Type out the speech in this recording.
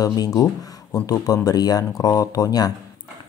Seminggu untuk pemberian krotonya.